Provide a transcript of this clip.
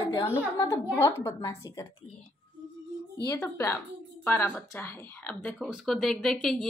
अनुपमा तो बहुत बदमाशी करती है, ये तो प्यारा बच्चा है। अब देखो उसको देख देख के।